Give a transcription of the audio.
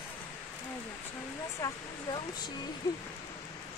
შენმა სახლ მუზეუმში.